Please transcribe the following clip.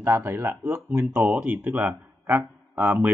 Ta thấy là ước nguyên tố thì tức là các 13.